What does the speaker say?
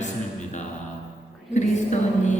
말씀입니다. 그리스도님.